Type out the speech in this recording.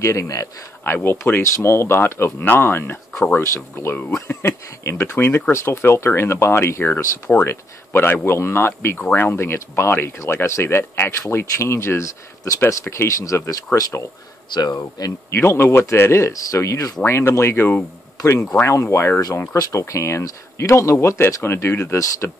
Getting that. I will put a small dot of non-corrosive glue in between the crystal filter and the body here to support it, but I will not be grounding its body because, like I say, that actually changes the specifications of this crystal. So, and you don't know what that is, so you just randomly go putting ground wires on crystal cans. You don't know what that's going to do to the